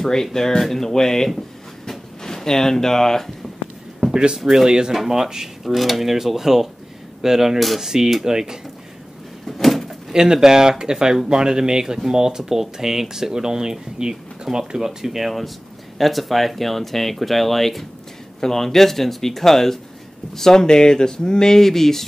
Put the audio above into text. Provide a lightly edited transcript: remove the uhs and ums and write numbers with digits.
Right there in the way, and there just really isn't much room. I mean, there's a little bit under the seat, like in the back. If I wanted to make like multiple tanks, it would only come up to about 2 gallons. That's a 5-gallon tank, which I like for long distance because someday this may be